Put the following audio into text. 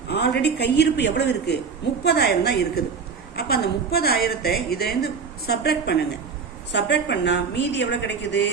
Already கையிருப்பு எவ்வளவு இருக்கு? 30,000 தான் இருக்குது. அப்ப அந்த 30,000 இதிலிருந்து சப்ராக்ட் பண்ணுங்க. சப்ராக்ட் பண்ணா மீதி எவ்வளவு கிடைக்குது?